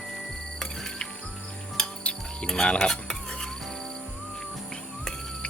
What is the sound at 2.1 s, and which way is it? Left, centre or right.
Cricket, left.